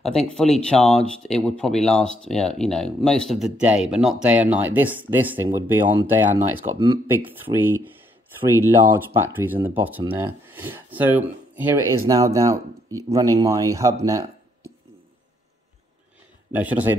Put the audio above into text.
I think fully charged, it would probably last, you know, most of the day, but not day and night. This thing would be on day and night. It's got big three large batteries in the bottom there. So here it is now running my HubNet. No, should I say